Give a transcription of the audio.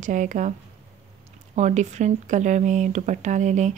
जाएगा। और different colour में दुपट्टा ले लें।